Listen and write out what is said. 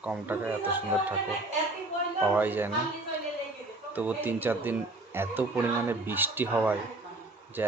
কম টাকায় এত সুন্দর ঠাকুর পাওয়াই যায় না। তবু 3-4 দিন এত পরিমাণে বৃষ্টি হওয়ায় যে।